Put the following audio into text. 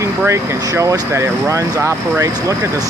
Brake and show us that it runs, operates. Look at the